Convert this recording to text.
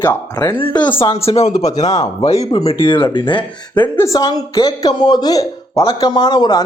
ரெண்டு சாங்ஸுமே வந்து பார்த்தீங்கன்னா வைப்பு மெட்டீரியல் அப்படின்னு ரெண்டு சாங் கேட்கும் போது வழக்கமான ஒரு.